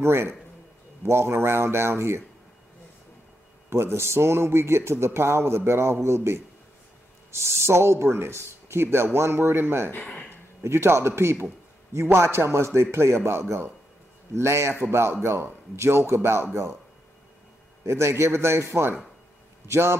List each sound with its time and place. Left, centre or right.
0.0 s speech: right
3.7 s speech: right
17.8 s speech: right